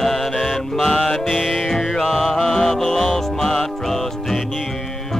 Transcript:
And my dear, I've lost my trust in you.